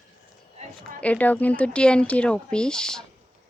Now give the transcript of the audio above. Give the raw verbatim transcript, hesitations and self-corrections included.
এটাও কিন্তু টিএনটির অফিস।